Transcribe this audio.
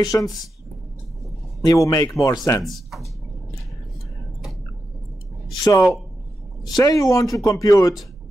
It will make more sense. So, say you want to compute